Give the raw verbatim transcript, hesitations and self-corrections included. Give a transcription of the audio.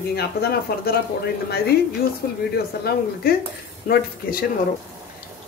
அப்போ தான் நான் ஃபர்தராக போடுற இந்த மாதிரி யூஸ்ஃபுல் வீடியோஸ் எல்லாம் உங்களுக்கு நோட்டிஃபிகேஷன் வரும்.